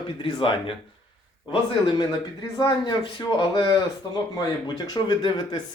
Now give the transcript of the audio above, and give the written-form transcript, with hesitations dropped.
Підрізання. Возили ми на підрізання, все, але станок має бути. Якщо ви дивитесь.